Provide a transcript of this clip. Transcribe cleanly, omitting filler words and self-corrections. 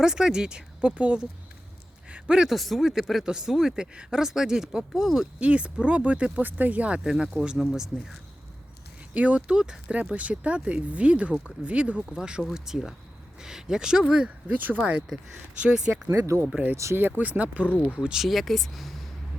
Розкладіть по полу. Перетасуйте, перетасуйте, розкладіть по полу і спробуйте постояти на кожному з них. І отут треба считати відгук вашого тіла. Якщо ви відчуваєте щось як недобре, чи якусь напругу, чи якесь.